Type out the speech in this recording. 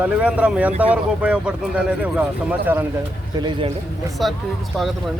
చలివేంద్రం ఎంతవరకు ఉపయోగపడుతుంది అనేది ఒక సమాచారాన్ని తెలియజేయండి. ఎస్ఆర్టీవీకి స్వాగతం అండి.